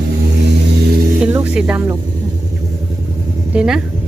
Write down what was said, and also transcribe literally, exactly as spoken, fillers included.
กินลูกสีดำลูก ดีนะ